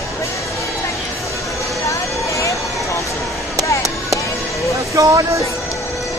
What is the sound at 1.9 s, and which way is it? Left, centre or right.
Vehicle, left.